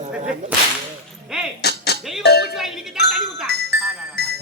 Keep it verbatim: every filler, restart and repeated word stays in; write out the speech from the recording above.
ஏய், தெய்வம் மூச்சு வாங்கி நிக்கத்தான் தண்ணி கொடுத்தா.